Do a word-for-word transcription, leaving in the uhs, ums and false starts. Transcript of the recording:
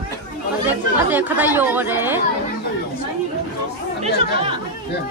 아데 아데 가다 요래.